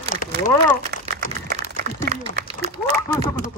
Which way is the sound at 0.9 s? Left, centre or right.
Right.